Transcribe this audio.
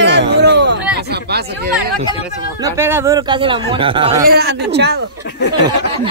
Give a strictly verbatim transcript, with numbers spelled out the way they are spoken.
Duro. Pasa, pasa, que No pega duro casi la mona. Todavía anda hinchado.